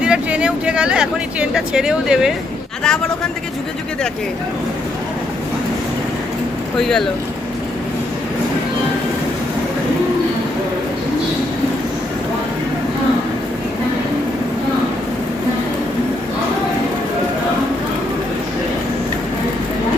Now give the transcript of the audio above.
ট্রেনে উঠে গেল, এখনই ট্রেনটা ছেড়েও দেবে। দাদা আবার ওখান থেকে ঝুঁকে ঝুঁকে দেখে হয়ে গেল।